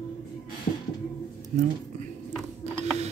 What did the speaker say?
Nope.